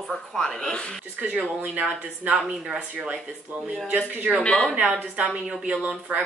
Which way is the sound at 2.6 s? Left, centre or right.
Centre.